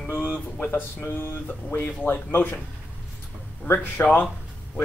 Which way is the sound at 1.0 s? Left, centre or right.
Left.